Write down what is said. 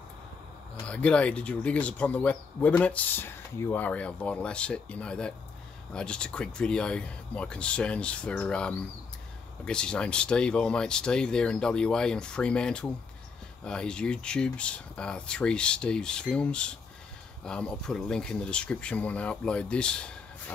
G'day, digital diggers upon the webinets. You are our vital asset, you know that. Just a quick video, my concerns for, I guess his name's Steve, old mate Steve, there in WA in Fremantle. His YouTubes, Three Steve's Films. I'll put a link in the description when I upload this.